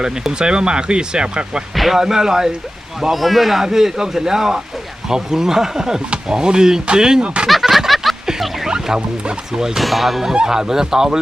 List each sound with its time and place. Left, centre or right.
0.0 s speech: right
1.7 s speech: centre
2.0 s speech: centre
3.1 s speech: centre
3.6 s speech: centre
7.4 s a sound: centre
9.0 s speech: right
9.5 s speech: centre
9.8 s speech: centre
10.3 s speech: right